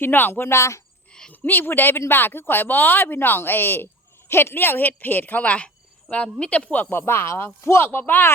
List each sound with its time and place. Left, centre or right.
0.0 s speech: left
1.3 s speech: left
6.9 s speech: left